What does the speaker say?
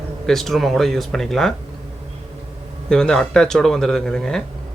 Guest ரூமாக கூட use பண்ணிக்கலாம். இது வந்து அட்டாச்சோடு வந்துடுதுங்க இதுங்க.